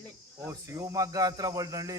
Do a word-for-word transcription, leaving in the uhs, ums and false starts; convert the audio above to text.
ಓ, ಶಿವಮೊಗ್ಗ ಹತ್ರ ಒಳನಹಳ್ಳಿ.